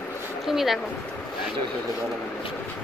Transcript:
তুমি দেখো।